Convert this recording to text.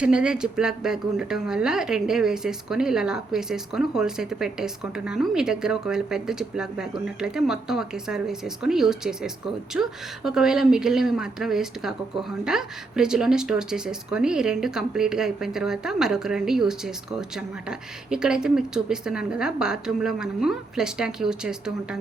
చిన్నదే Ziploc bag ఉండటం వల్ల రెండే వేసేసుకొని ఇలా లాక్ వేసేసుకొని హోల్స్ అయితే పెట్టేసుకుంటున్నాను. మీ దగ్గర ఒకవేళ పెద్ద జిప్లాక్ బ్యాగ్ ఉన్నట్లయితే మొత్తం ఒకేసారి వేసేసుకొని యూజ్ చేసేసుకోవచ్చు. ఒకవేళ మిగిలినవి మాత్రం వేస్ట్ కాకోకుండా ఫ్రిడ్జ్లోనే స్టోర్ చేసేసుకొని ఈ రెండు కంప్లీట్గా అయిపోయిన తర్వాత మరొక రెండు యూజ్ చేసుకోవచ్చు అనమాట. ఇక్కడైతే మీకు చూపిస్తున్నాను కదా, బాత్రూంలో మనము flush tank use చేస్తూ ఉంటాం.